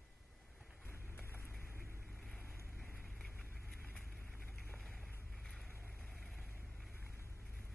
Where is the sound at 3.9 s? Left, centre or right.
Centre.